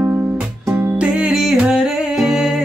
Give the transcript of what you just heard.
तेरी हरे।